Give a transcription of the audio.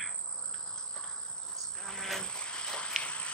Just gonna.